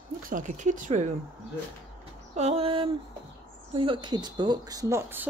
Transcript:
Looks like a kid's room. Is it? Well, you've got kids' books, lots